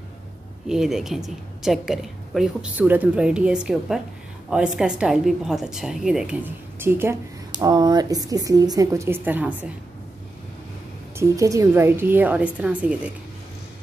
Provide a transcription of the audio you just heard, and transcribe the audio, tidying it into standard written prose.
ये देखें जी, चेक करें, बड़ी खूबसूरत एम्ब्रॉयडरी है इसके ऊपर और इसका स्टाइल भी बहुत अच्छा है। ये देखें जी, ठीक है। और इसकी स्लीव्स हैं कुछ इस तरह से, ठीक है जी, एम्ब्रॉयडरी है और इस तरह से ये देखें।